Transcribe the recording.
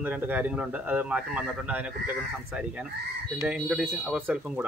ഒന്ന് രണ്ട് കാര്യങ്ങളുണ്ട്, അത് മാറ്റം വന്നിട്ടുണ്ട്, അതിനെക്കുറിച്ചൊക്കെ ഒന്ന് സംസാരിക്കാനും പിന്നെ ഇൻട്രൊഡ്യൂസിങ് അവർ സെൽഫും കൂടെ.